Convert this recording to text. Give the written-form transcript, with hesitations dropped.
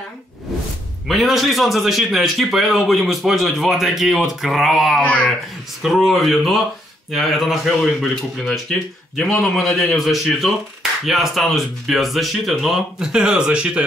Мы не нашли солнцезащитные очки, поэтому будем использовать вот такие вот кровавые, с кровью. Но это на Хэллоуин были куплены очки. Димону мы наденем защиту. Я останусь без защиты, но защита.